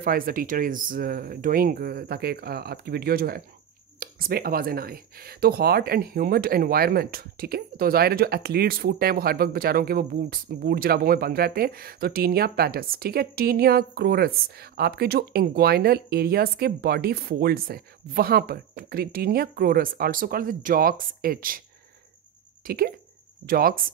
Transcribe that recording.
The teacher is doing, ताकि आपकी video जो है इसमें आवाज़ें ना आए। तो hot and humid environment, ठीक है, तो ज़ाहिर है जो एथलीट्स फुट हैं वो हर वक्त बेचारों के वो बूट जराबों में बंद रहते हैं, तो टीनिया पैडस, ठीक है। टीनिया क्रोरस आपके जो इंग्वाइनल एरियाज़ के बॉडी फोल्ड्स हैं वहाँ पर tinea cruris, also called the jock's itch, ठीक है, जॉक्स।